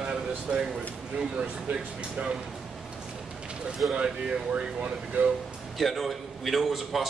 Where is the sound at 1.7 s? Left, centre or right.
Right.